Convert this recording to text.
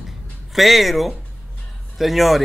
Pero, señores,